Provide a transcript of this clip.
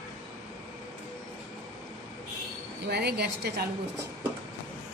এবারে গ্যাসটা চালু করছি।